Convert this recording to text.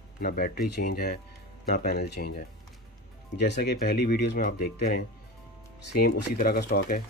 ना battery change है, ना पैनल चेंज है। जैसा कि पहली वीडियोस में आप देखते रहें, सेम उसी तरह का स्टॉक है।